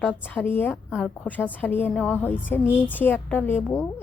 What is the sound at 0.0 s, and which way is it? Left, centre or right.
A woman's voice, centre.